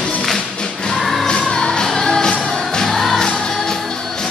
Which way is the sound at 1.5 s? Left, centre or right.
Centre.